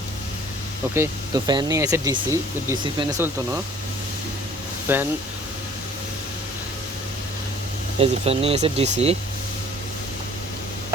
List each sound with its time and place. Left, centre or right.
0.9 s speech: centre
4.9 s speech: centre
7.9 s speech: right